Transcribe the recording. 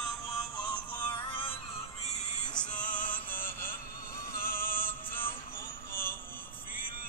ووضع الميزان ألا تطغوا في.